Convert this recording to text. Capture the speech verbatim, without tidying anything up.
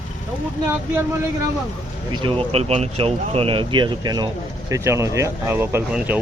ચૌદ ને અગિયારમાં લઈ રામા. બીજો વકલ પણ ચૌદસો ને અગિયાર રૂપિયાનો વેચાણો છે. આ વકલ પણ ચૌદ.